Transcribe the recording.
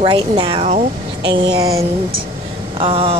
Right now, and